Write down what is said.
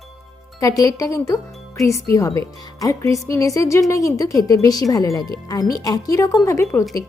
কাটলেটটা কিন্তু ক্রিস্পি হবে, আর ক্রিসপিনেসের জন্য কিন্তু খেতে বেশি ভালো লাগে। আমি একই রকমভাবে প্রত্যেকটা।